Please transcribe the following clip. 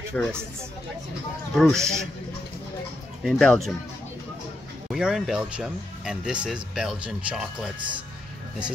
Tourists. Bruges in Belgium. We are in Belgium, and this is Belgian chocolates. This is